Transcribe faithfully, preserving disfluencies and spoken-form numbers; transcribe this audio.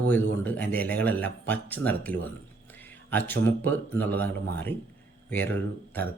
പോയതുകൊണ്ട് അതിന്റെ ഇലകളെല്ലാം പച്ച നിറത്തിൽ വന്നു. ആ ചുമപ്പ് എന്നുള്ളത് അങ്ങോട്ട് മാറി വേറൊരു തരത്തിൽ.